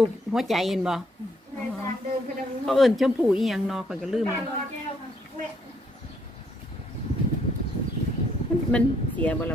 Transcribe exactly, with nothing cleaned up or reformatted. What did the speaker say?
ปหัวใจเห็นบ่ เขาเอิ้นชมพู่อีหยังเนาะข้อยก็ลืม มันมันเสียบ่ล่ะ?